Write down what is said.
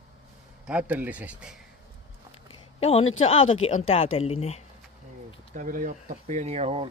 Täydellisesti. Joo, nyt se autokin on täydellinen. Niin, pitää vielä ottaa pieniä.